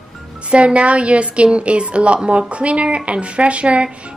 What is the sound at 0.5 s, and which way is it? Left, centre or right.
A woman's voice, right.